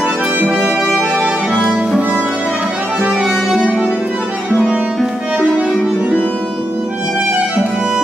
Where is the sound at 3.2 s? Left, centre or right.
Centre.